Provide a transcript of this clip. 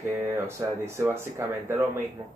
Que, o sea, dice básicamente lo mismo.